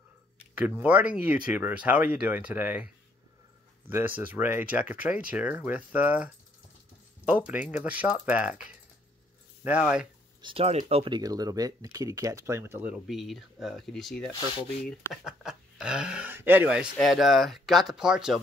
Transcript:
Good morning, YouTubers. How are you doing today? This is Ray, Jack of Trades here with opening of a ShopVac. Now, I started opening it a little bit. The kitty cat's playing with a little bead. Can you see that purple bead? Anyways, and got the parts open.